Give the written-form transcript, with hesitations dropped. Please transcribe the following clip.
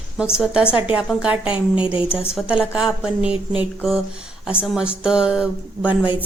मग स्वतःसाठी आपण का टाईम नाही द्यायचा? स्वतःला का आपण नीट नेटकं असं मस्त बनवायचं?